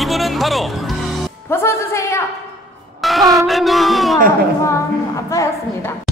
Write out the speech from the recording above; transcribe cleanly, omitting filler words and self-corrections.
이분은 바로 벗어주세요. 아빠였습니다.